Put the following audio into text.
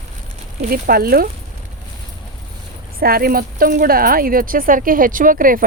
ఇది పళ్ళు. శారీ మొత్తం కూడా ఇది వచ్చేసరికి HO crepe.